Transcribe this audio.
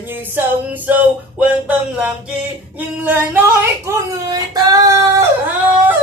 Như sông sâu, quan tâm làm chi những lời nói của người ta.